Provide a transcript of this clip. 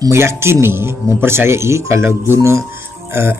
Meyakini, mempercayai kalau guna.